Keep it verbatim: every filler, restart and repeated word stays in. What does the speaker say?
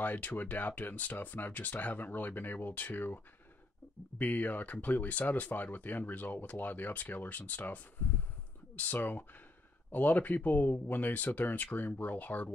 To adapt it and stuff, and I've just I haven't really been able to be uh, completely satisfied with the end result with a lot of the upscalers and stuff. So a lot of people, when they sit there and scream real hardware,